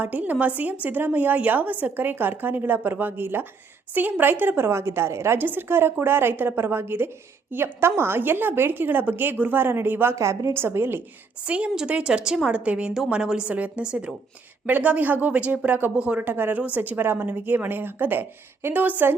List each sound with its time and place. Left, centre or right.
0.0 s a woman's voice: right
4.7 s a woman's voice: right
5.4 s a woman's voice: right
10.2 s a woman's voice: right
11.4 s a woman's voice: centre
16.2 s a woman's voice: right